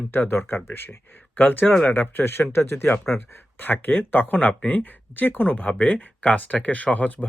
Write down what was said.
দরকার বেশি। কালচারাল অ্যাডাপ্টেশনটা যদি আপনার থাকে, তখন আপনি যে কোনোভাবে কাজটাকে সহজ।